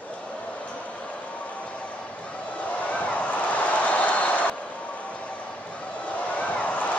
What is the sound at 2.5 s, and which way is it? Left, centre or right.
Vehicle, left.